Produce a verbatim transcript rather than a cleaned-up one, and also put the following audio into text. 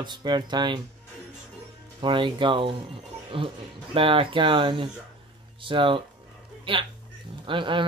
Spare time before I go back on. So, yeah, I'm, I'm.